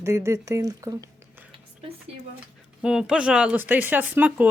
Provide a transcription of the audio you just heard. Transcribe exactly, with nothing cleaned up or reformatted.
Ди, дитинко. Спасибо. О, пожалуйста, і зараз смако.